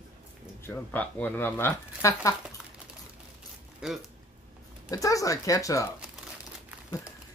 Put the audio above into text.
I'm trying to pop one in my mouth. It tastes like ketchup.